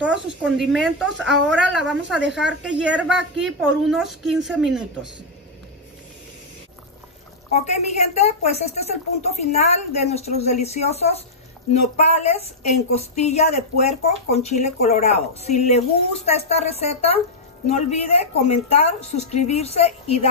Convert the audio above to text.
Todos sus condimentos. Ahora la vamos a dejar que hierva aquí por unos 15 minutos. Ok, mi gente, pues este es el punto final de nuestros deliciosos nopales en costilla de puerco con chile colorado. Si le gusta esta receta, no olvide comentar, suscribirse y dar.